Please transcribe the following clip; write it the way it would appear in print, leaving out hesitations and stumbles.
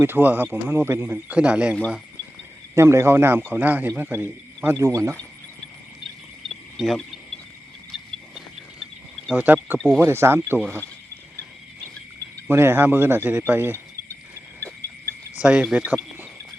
ทั่วครับผมมันว่าเป็นเหมือนขึ้นหน้าแรงว่า ย่ำไหลเข้าน้ำเข้าหน้าเห็นมันก็ดิมาอยู่เหมือนเนาะ นี่ครับ เราจับกระปูมาได้สามตัวแล้วครับ เมื่อนี้ห้ามื้อน่ะจะได้ไป ใส่เบ็ดครับ